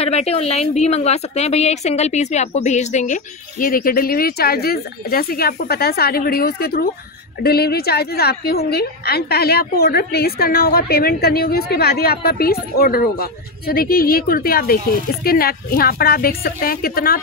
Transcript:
घर बैठे ऑनलाइन भी मंगवा सकते हैं। भैया एक सिंगल पीस भी आपको भेज देंगे। ये देखिए डिलीवरी चार्जेस, जैसे कि आपको पता है सारे वीडियोस के through delivery charges आपके होंगे। एंड पहले आपको ऑर्डर प्लेस करना होगा, पेमेंट करनी होगी, उसके बाद ही आपका पीस ऑर्डर होगा। सो देखिए ये कुर्ती आप देखिए, इसके नेक यहाँ पर आप देख सकते हैं कितना।